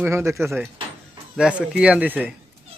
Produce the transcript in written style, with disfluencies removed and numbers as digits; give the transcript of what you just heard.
দেখতেছে, দেখ কি আন দিছে।